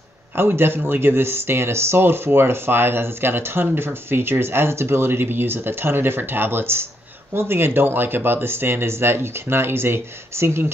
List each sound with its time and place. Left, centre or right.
0.4 s speech: right